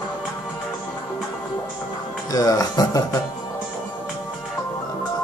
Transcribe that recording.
Yeah.